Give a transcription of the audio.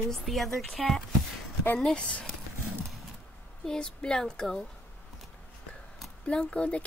Is the other cat, and this is Blanco. Blanco the